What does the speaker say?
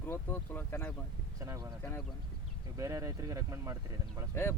Growth ಚಲೋ ಚೆನ್ನಾಗಿ ಬಂದೈತಿ. ಚೆನ್ನಾಗಿ ಬಂದ. ಚೆನ್ನಾಗಿ ಬಂದೈತಿ. ನೀವು ಬೇರೆ ರೈತರಿಗೆ ರೆಕಮೆಂಡ್ ಮಾಡ್ತೀರಿ ಇದನ್ನು ಬಳಸ? ಏ.